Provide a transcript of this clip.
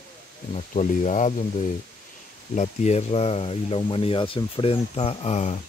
En la actualidad, donde la tierra y la humanidad se enfrenta a